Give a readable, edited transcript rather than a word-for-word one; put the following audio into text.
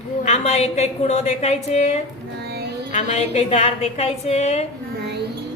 આમાં એક ખૂણો દેખાય છે? આમાં એક ધાર દેખાય છે?